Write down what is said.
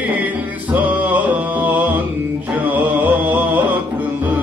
Sancaklı.